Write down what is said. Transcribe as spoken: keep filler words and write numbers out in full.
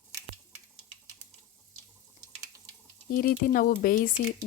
ಈ ರೀತಿ ನಾವು ಬೇಯಿಸಿ.